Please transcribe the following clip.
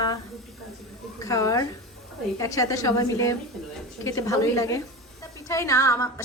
খাওয়ার একসাথে সবাই মিলে খেতে ভালোই লাগে। পিঠাই না, আমার।